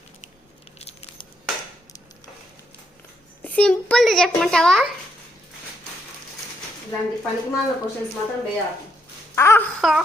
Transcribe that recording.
Simple చెప్పమంటావా? ఇలాంటి పనికి మాలిన క్వశ్చన్స్ మాత్రం వేయాలి. ఆహా.